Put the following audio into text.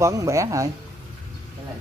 Vấn bé rồi.